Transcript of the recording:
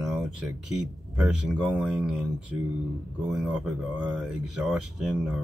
To keep person going and to going off of exhaustion.